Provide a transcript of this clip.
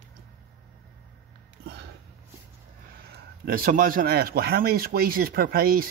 Now somebody's going to ask, well, how many squeezes per piece?